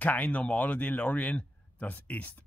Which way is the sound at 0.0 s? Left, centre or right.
Left.